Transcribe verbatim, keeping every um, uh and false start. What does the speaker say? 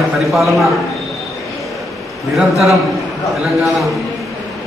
పరిపాలన నిరంతరం తెలంగాణ.